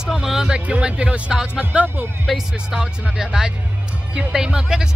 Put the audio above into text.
Tomando aqui uma Imperial Stout, uma Double Pastry Stout, na verdade, que tem manteiga de